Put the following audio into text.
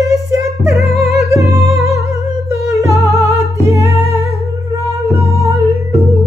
Se ha tragado la tierra, la luna.